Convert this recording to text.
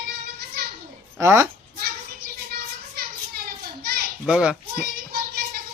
आ बघा.